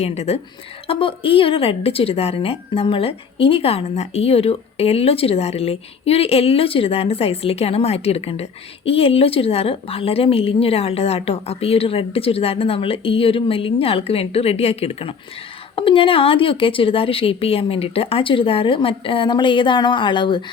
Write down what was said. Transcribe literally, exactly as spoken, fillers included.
ചെയ്യേണ്ടത്. അപ്പോൾ ഈ ഒരു റെഡ് ചുരിദാറിനെ നമ്മൾ ഇനി കാണുന്ന ഈ ഒരു യെല്ലോ ചുരിദാറില്ലേ, ഈ ഒരു യെല്ലോ ചുരിദാറിന്റെ സൈസിലേക്കാണ് മാറ്റിയെടുക്കേണ്ടത്. ഈ യെല്ലോ ചുരിദാർ വളരെ മെലിഞ്ഞൊരാളുടേതാട്ടോ. അപ്പോൾ ഈ ഒരു റെഡ് ചുരിദാറിനെ നമ്മൾ ഈ ഒരു മെലിഞ്ഞ ആൾക്ക് വേണ്ടിയിട്ട് റെഡിയാക്കി എടുക്കണം. അപ്പം ഞാൻ ആദ്യമൊക്കെ ചുരിദാർ ഷേപ്പ് ചെയ്യാൻ വേണ്ടിയിട്ട് ആ ചുരിദാർ മറ്റ് നമ്മൾ ഏതാണോ അളവ്.